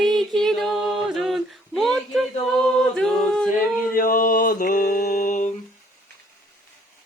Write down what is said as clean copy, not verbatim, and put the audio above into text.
İyi ki doğdun, mutlu İyi ki doğdun sevgili oğlum.